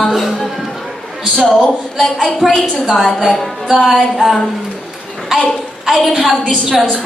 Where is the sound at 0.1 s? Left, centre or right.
Centre.